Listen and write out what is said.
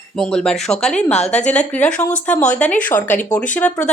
মঙ্গলবার সকালে মালদা জেলা ক্রীড়া সংস্থা ময়দানে সরকারি পরিষেবা প্রদান।